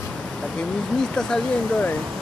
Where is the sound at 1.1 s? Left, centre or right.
Centre.